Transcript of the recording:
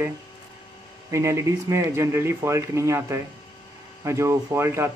इन LEDs में generally fault नहीं आता है। जो फॉल्ट आता